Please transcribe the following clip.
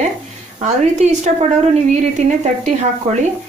ಆ ರೀತಿ ಇಷ್ಟಪಡೋರು ನೀವು ಈ ರೀತಿನೇ ತಟ್ಟಿ ಹಾಕ್ಕೊಳ್ಳಿ.